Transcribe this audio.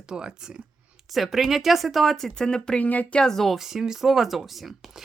Ситуації. Це прийняття ситуації, це не прийняття зовсім, від слова зовсім.